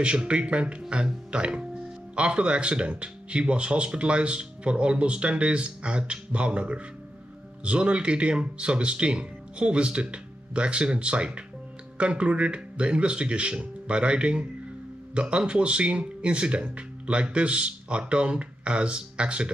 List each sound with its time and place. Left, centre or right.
0.0 s speech: right